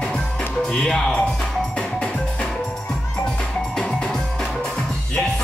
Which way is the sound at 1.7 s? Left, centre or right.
Centre.